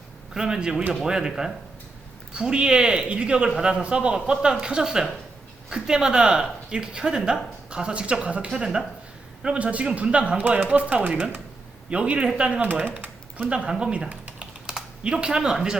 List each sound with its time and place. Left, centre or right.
0.3 s speech: centre
12.8 s typing: right
13.5 s speech: centre